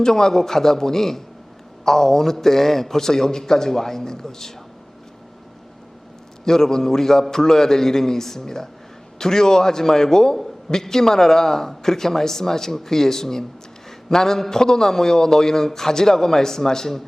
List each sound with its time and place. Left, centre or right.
0.0 s a man's voice: centre
6.4 s a man's voice: centre